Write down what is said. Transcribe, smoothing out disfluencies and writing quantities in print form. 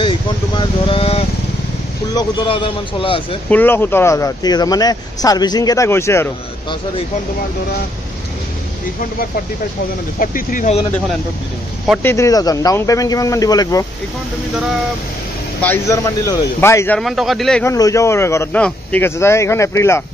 এইখন তোমাৰ ধৰা 16-17 হাজাৰ মান চলা আছে। 16-17 হাজাৰ, ঠিক আছে। মানে ছাৰ্ভিচিং কেইটা গৈছে আৰু। তাৰপিছত এইখন তোমাৰ ধৰা, এইখন তোমাৰ 45,000ত, 43,000ত এখন এণ্টৰ্ক দি দিম। 43,000। ডাউন পে'মেণ্ট কিমান মান দিব লাগিব? এইখন তুমি ধৰা 22,000 মান দিলে হৈ যাব। 22,000 মান টকা দিলে এইখন লৈ যাব আৰু ঘৰত ন। ঠিক আছে। এইখন এপ্ৰিলা।